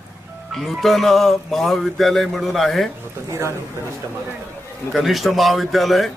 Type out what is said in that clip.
नूतन महाविद्यालय म्हणून आहे, कनिष्ठ महाविद्यालय.